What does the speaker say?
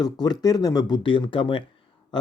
Квартирними будинками.